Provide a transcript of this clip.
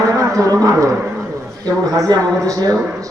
পাথরও মারো। কেমন হাজি আমাদের দেশেও।